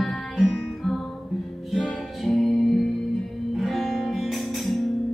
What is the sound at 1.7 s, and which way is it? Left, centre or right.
Music, centre.